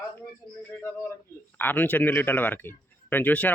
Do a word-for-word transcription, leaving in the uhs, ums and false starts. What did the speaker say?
ఆరు నుంచి ఎనిమిది లీటర్ల వరకు. ఫ్రెండ్స్, చూసారు.